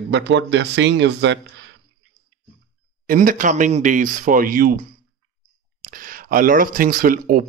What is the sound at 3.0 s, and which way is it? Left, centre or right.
Speech, right.